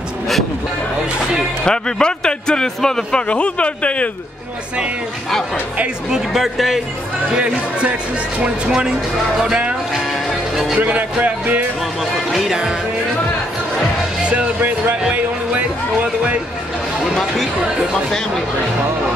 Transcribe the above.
Oh shit. Happy birthday to this motherfucker. Whose birthday is it? You know what I'm saying? Ace Boogie birthday. Yeah, Houston, Texas, 2020. Go down. Drinking that craft beer. Me down. Celebrate the right way, only way, no other way. With my people, with my family.